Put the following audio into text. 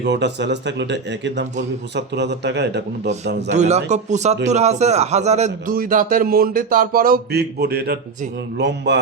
গরুটা চ্যালেঞ্জ থাকলে ওটা একই দাম পড়বে 75,000 টাকা। এটা কোনো দরদামে জায়গা নাই। 2,75,000-এর দুই দাঁতের মন্ডি, তারপরেও বিগ বডি, এটা লম্বা।